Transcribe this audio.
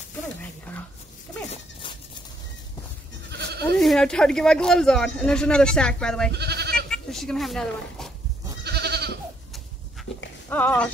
Come here, Maggie girl. Come here. I didn't even have time to get my gloves on. And there's another sack, by the way. So she's going to have another one. Oh,